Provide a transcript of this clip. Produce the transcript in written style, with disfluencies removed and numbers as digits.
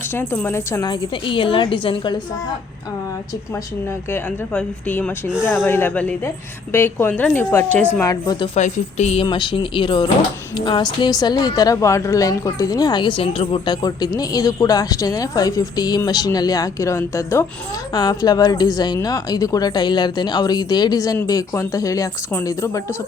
ಅಷ್ಟೇ, ತುಂಬಾ ಚೆನ್ನಾಗಿದೆ. ಈ ಎಲ್ಲ ಡಿಸೈನ್ಗಳು ಸಹ ಚಿಕ್ಕ ಮಷಿನ್ಗೆ, ಅಂದರೆ 550 ಈ ಮಷಿನ್ಗೆ ಅವೈಲಬಲ್ ಇದೆ. ಬೇಕು ಅಂದರೆ ನೀವು ಪರ್ಚೇಸ್ ಮಾಡ್ಬೋದು 550 ಈ ಮಷಿನ್ ಇರೋರು. ಸ್ಲೀವ್ಸಲ್ಲಿ ಈ ಥರ ಬಾರ್ಡ್ರ್ ಲೈನ್ ಕೊಟ್ಟಿದ್ದೀನಿ, ಹಾಗೆ ಸೆಂಟ್ರ್ ಬುಟ್ಟ ಕೊಟ್ಟಿದ್ದೀನಿ. ಇದು ಕೂಡ ಅಷ್ಟೇ, 550 ಈ ಮಷಿನಲ್ಲಿ ಹಾಕಿರೋವಂಥದ್ದು ಫ್ಲವರ್ ಡಿಸೈನ್. ಇದು ಕೂಡ ಟೈಲರ್ದೇನೆ. ಅವ್ರಿಗೆ ಇದೇ ಡಿಸೈನ್ ಬೇಕು ಅಂತ ಹೇಳಿ ಹಾಕ್ಸ್ಕೊಂಡಿದ್ರು, ಬಟ್ ಸ್ವಲ್ಪ.